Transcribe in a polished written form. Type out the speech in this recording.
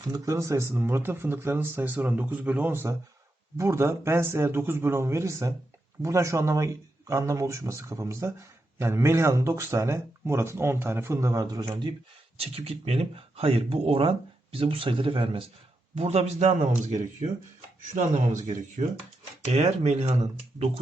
Fındıkların sayısının Murat'ın fındıklarının sayısı oranı 9 bölü 10 ise burada ben size eğer 9 bölü 10 verirsem buradan şu anlam oluşması kafamızda. Yani Meliha'nın 9 tane, Murat'ın 10 tane fındığı vardır hocam deyip çekip gitmeyelim. Hayır, bu oran bize bu sayıları vermez. Burada biz ne anlamamız gerekiyor? Şunu anlamamız gerekiyor. Eğer Meliha'nın 9